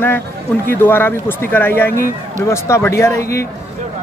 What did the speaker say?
है, उनकी द्वारा भी कुश्ती कराई जाएंगी। व्यवस्था बढ़िया रहेगी।